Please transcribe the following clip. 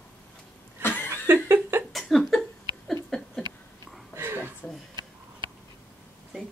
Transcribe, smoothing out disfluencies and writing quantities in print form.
That's better. See?